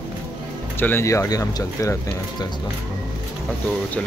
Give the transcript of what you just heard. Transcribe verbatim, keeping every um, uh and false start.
चलें जी आगे हम चलते रहते हैं आहिस्ता आहिस्ता। तो चलें।